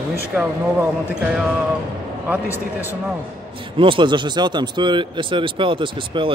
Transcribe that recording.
Viņš kā novēl man tikai attīstīties un augt. Noslēdzošais jautājums. Tu esi arī spēlētājs, kas spēlē.